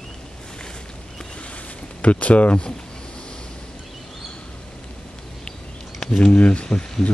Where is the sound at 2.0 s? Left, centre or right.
Left.